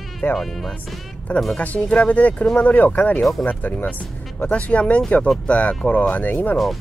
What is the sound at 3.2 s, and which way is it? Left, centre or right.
Speech, centre.